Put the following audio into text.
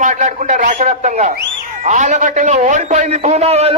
మాట్లాడుకుంటారు రాష్ట్ర వ్యాప్తంగా. ఆళ్లగడ్డలో ఓడిపోయింది భూమా వాళ్ళు.